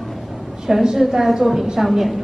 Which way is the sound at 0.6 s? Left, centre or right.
Centre.